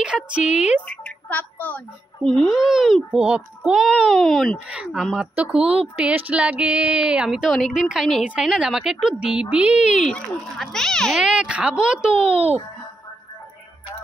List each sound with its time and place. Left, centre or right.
0.0 s speech: centre
1.3 s a woman's voice: left
2.2 s a child's voice: centre
4.6 s a child's voice: centre
10.0 s speech: centre
11.1 s speech: centre